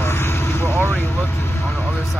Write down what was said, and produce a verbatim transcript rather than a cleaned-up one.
We were already looking on the other side.